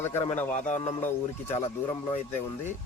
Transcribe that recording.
ఆహ్లాదకరమైన వాతావరణంలో ఊరికి చాలా దూరంలో అయితే ఉంది.